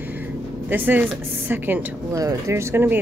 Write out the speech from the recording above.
This is second load. There's going to be